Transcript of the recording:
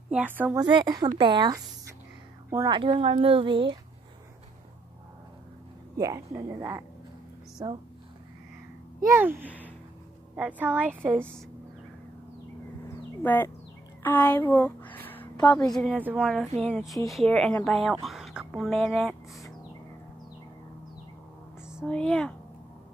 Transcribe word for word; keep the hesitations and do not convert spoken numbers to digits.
Yeah, so was it the best? We're not doing our movie. Yeah, none of that. So, yeah, that's how life is. But I will probably do another one of me in the tree here in about a couple minutes. So, yeah.